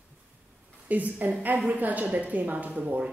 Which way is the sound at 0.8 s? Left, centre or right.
Right.